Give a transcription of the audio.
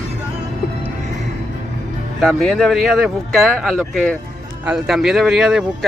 También debería de buscar a lo que... También debería de buscar.